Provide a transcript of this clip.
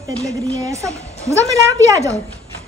लग रही है सब। मुजम्मिल आप भी आ जाओ।